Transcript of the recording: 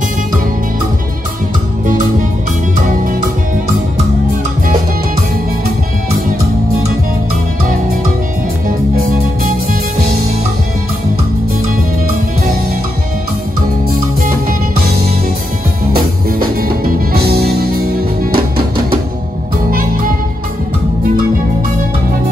(no speech)